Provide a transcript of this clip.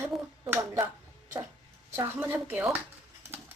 해보려고 합니다. 자, 한번 해볼게요.